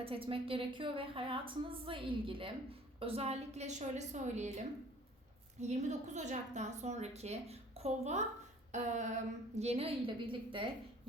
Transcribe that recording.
Etmek gerekiyor ve hayatınızla ilgili özellikle şöyle söyleyelim. 29 Ocak'tan sonraki Kova yeni ay ile birlikte.